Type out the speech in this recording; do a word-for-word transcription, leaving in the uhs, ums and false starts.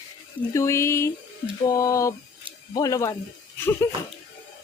দুই ব- বলবান।